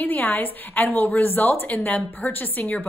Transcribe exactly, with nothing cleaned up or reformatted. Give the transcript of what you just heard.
The eyes and will result in them purchasing your book.